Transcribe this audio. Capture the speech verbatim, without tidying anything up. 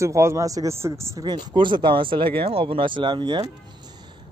Hozir man sizga skrin qilib ko'rsataman sizlarga ham, obunachilarimga ham.